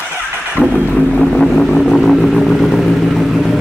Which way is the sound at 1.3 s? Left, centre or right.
Centre.